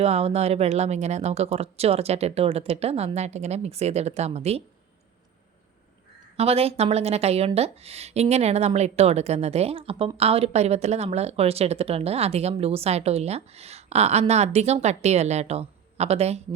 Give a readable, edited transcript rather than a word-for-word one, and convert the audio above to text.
ആവുന്ന ഒരു വെള്ളം ഇങ്ങനെ നമുക്ക് കുറച്ച് കുറച്ചായിട്ട് ഇട്ട് കൊടുത്തിട്ട് നന്നായിട്ടിങ്ങനെ മിക്സ് ചെയ്തെടുത്താൽ മതി. അപ്പോൾ അതേ നമ്മളിങ്ങനെ കൈകൊണ്ട് ഇങ്ങനെയാണ് നമ്മൾ ഇട്ട് കൊടുക്കുന്നത്. അപ്പം ആ ഒരു പരുവത്തിൽ നമ്മൾ കുഴച്ചെടുത്തിട്ടുണ്ട്. അധികം ലൂസായിട്ടുമില്ല, എന്നാൽ അധികം കട്ടിയുമല്ല കേട്ടോ. അപ്പോൾ ദേ.